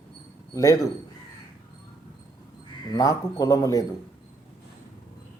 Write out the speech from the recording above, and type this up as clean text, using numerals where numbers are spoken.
లేదు, నాకు కులము లేదు.